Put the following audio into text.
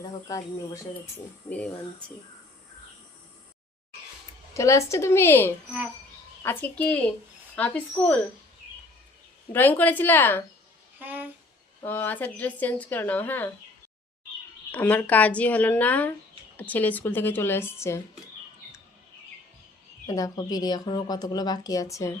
দেখো কাজ নিয়ে বসে গেছি, বিড়ি বানছি। চলে আসছো তুমি? হ্যাঁ। আজকে কি half school? Drawing করেছিলা? হ্যাঁ। ও আচ্ছা, ড্রেস চেঞ্জ করে নাও। হ্যাঁ, আমার কাজই হলো না, ছেলে স্কুল থেকে চলে এসছে। দেখো বিড়ি এখনো কতগুলো বাকি আছে।